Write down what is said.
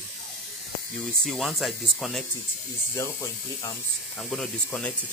You will see once I disconnect it, it's 0.3 amps. I'm going to disconnect it.